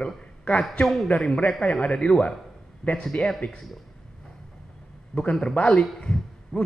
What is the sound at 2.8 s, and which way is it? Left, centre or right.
Speech, left.